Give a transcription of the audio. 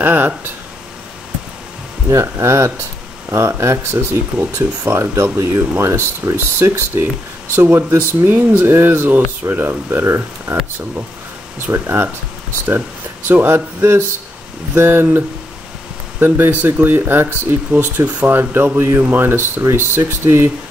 At x is equal to 5w minus 360. So what this means is, let's write a better at symbol. Let's write at instead. So at this, then basically x equals to 5w minus 360.